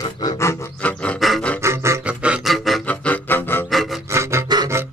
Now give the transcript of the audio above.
(no speech)